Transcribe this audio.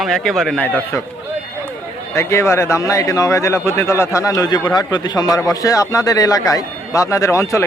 একেবারে নাই দর্শক, একেবারে দাম নাই। এটি নওগাঁ জেলা পত্নীতলা থানা নজিপুর হাট, প্রতি সোমবার বসে। আপনাদের এলাকায় বা আপনাদের অঞ্চলে।